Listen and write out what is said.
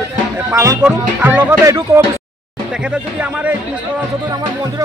পালন কৰোঁ। আৰু লগতে এইটো ক'ব বিচাৰোঁ, তেখেতে যদি আমাৰ এই পিছপৰা অঞ্চলটোত আমাৰ মন্দিৰৰ।